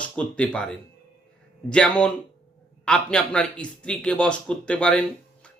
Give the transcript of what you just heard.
করতে পারেন। যেমন আপনি আপনার স্ত্রীকে বশ করতে পারেন।